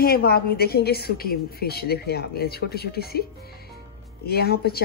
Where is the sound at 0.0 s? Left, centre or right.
Left.